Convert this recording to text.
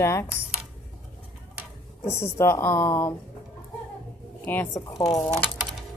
Jax. This is the answer call.